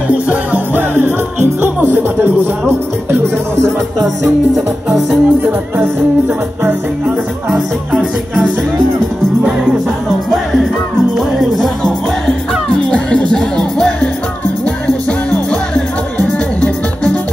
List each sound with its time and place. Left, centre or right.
0.1 s music: right
0.7 s music: right
4.6 s music: centre
5.4 s music: right
7.5 s music: centre
10.3 s music: centre
14.9 s music: centre